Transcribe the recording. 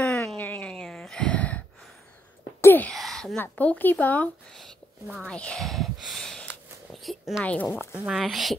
My Pokeball, my.